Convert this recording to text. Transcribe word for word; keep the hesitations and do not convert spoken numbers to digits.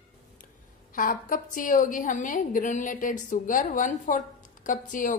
Half cup चाहिए होगी हमें granulated sugar, one fourth cup चाहिए।